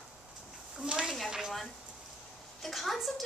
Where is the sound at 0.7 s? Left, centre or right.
Right.